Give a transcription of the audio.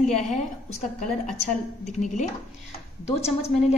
लिया है उसका कलर अच्छा दिखने के लिए। 2 चम्मच मैंने लिया।